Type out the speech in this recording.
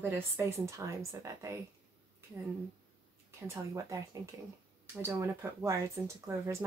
Bit of space and time so that they can tell you what they're thinking. I don't want to put words into Clover's